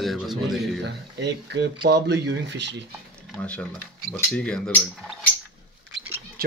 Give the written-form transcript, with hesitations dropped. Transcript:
बस वो देखिएगा। एक Pablo Ewing fishery. माशाल्लाह, बस ठीक है, अंदर रख।